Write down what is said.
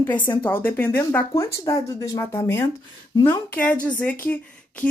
Percentual, dependendo da quantidade do desmatamento, não quer dizer que